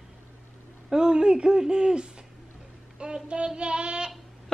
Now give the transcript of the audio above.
Oh my goodness.